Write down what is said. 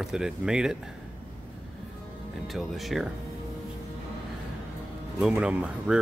That it made it until this year. Aluminum rear.